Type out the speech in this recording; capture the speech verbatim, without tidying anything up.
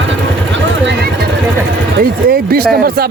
এই এই বিশ নম্বর চা।